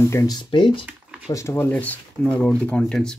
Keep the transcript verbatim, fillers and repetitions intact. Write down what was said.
Contents page. First of all, let's know about the contents.